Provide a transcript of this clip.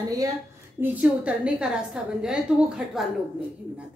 या नीचे उतरने का रास्ता बन जाए तो वो घटवाल लोग ने ही बना।